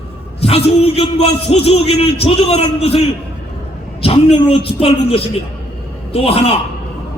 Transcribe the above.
다수 의견과 소수 의견을 조정하라는 것을 정면으로 짓밟은 것입니다. 또 하나,